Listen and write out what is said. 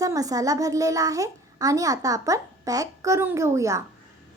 मसाला भरलेला आहे आणि आता आपण पॅक करून घेऊया.